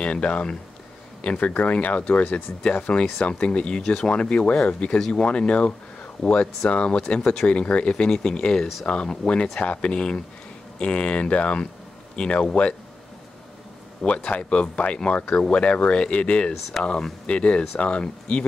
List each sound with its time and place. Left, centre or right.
0.0 s speech: left
1.5 s speech: left
14.0 s speech: left